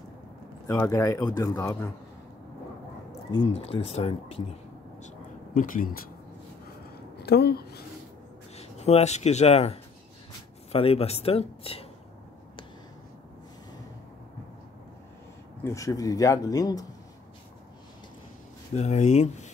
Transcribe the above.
É o Dendrobium. Lindo, tem essa limpinha. Muito lindo. Então, eu acho que já falei bastante. Meu chifre de veado lindo. Daí.